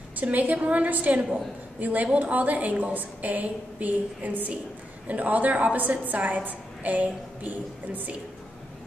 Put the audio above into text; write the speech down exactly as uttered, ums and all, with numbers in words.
To make it more understandable, we labeled all the angles A, B, and C, and all their opposite sides A, B, and C.